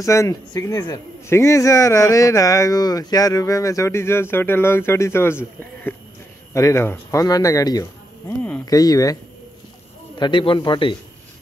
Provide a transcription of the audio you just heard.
पसंद? Signature. Signature. अरे ढागू, 4 रुपए में छोटी सोच, छोटे लोग छोटी सोच। अरे ढा, फोन मारना गाड़ी हो। कई है? 30.40।